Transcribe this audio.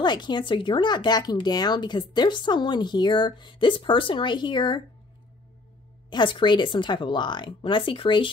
Like Cancer, you're not backing down because there's someone here. This person right here has created some type of lie. When I see creation,